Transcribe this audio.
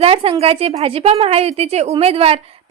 मतदारसंघाचे भाजपा महायुतीचे उमेदवार.